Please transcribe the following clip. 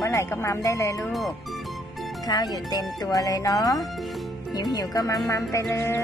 มื่อไหร่ก็มัมได้เลยลูก ข้าวอยู่เต็มตัวเลยเนาะ หิวหิวก็มัมมัมไปเล